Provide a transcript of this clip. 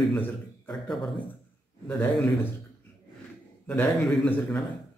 Weakness இருக்குது. கரெக்டாக பாருங்கள், இந்த டயகனல் வீக்னஸ் இருக்குது. இந்த டயகனல் வீக்னஸ் இருக்கனால.